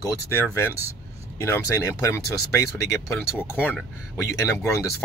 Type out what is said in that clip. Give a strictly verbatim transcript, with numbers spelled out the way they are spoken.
Go to their events, you know what I'm saying, and put them into a space where they get put into a corner where you end up growing this.